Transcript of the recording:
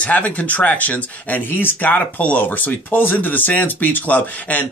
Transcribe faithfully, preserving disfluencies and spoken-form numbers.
Having contractions, and he's got to pull over. So he pulls into the Sands Beach Club, and